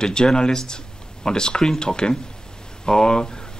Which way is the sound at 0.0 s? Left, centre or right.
Centre.